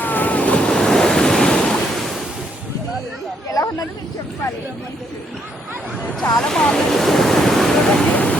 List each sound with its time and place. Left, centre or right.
0.0 s waves: left; by 2.1 s centre
3.5 s a sound: left
6.3 s waves: centre